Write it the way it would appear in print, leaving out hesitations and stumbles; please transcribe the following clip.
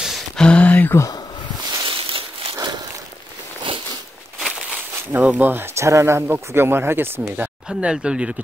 아이고. 뭐 자라나 한번 구경만 하겠습니다. 판넬들 이렇게.